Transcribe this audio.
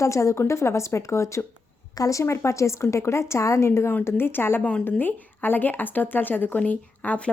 చదువుకుంటూ ఫ్లవర్స్ పెట్టుకోవచ్చు. కలశం ఏర్పాటు చేసుకుంటే కూడా చాలా నిండుగా ఉంటుంది, చాలా బాగుంటుంది. అలాగే అష్టోత్తరాలు చదువుకొని ఆ.